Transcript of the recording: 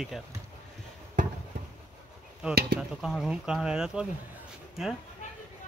ठीक है। और बता तो कहाँ गया था तू अभी? हैं?